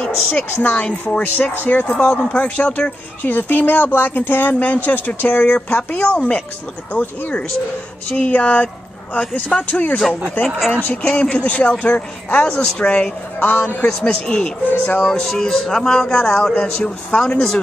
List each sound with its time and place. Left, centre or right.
0.0 s speech: left
10.4 s speech: left
11.0 s speech: left
13.4 s speech: left
14.2 s speech: centre
14.9 s speech: left
15.1 s speech: centre